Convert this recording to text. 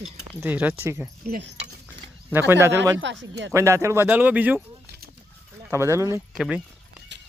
તે હીરો જ છે કે લે. કોઈ દાંતેલું બદલવું બીજું તો બદલવું નહીં કેબડી.